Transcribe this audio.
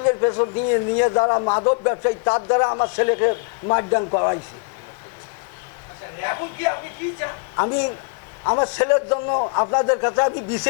পেছন নিয়ে নিয়ে যারা মাদক ব্যবসায়ী তার দ্বারা আমার ছেলেকে মারদান করাইছে। এখন কি আপনি কি চান? আমি আমার ছেলের জন্য আপনাদের কাছে আমি বিচার।